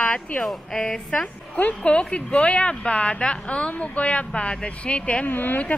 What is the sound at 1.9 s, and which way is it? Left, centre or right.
A woman's voice, centre.